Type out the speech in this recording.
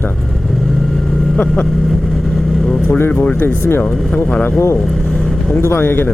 볼일 볼 때 있으면 타고 가라고. 공두방에게는.